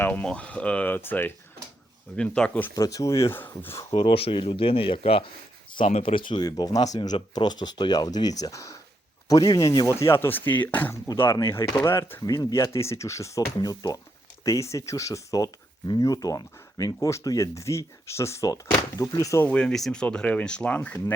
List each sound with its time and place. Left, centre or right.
0.0 s speech: centre
2.1 s speech: centre
2.7 s speech: left
3.9 s speech: left
9.9 s speech: left
12.2 s speech: left
12.7 s speech: left
13.6 s speech: left
14.4 s speech: left
19.5 s speech: centre